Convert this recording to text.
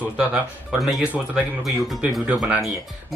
सोचता था और मैं ये सोचता था कि मेरे को यूट्यूब पे वीडियो बनानी है।